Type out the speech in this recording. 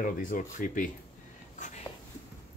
These little creepy.